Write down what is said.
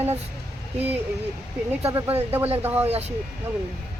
की नीटचा paper double एकदा व्हावा अशी नम्र.